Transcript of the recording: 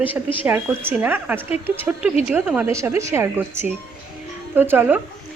সাথে শেয়ার করছি না, আজকে একটি ছোট্ট ভিডিও তোমাদের সাথে শেয়ার করছি। তো চলো।